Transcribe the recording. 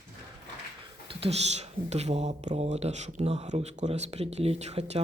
Тут аж два провода, щоб нагрузку распределить. Хотя.